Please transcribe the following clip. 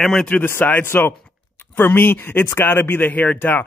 Hammering through the side. So for me, it's got to be the hair down.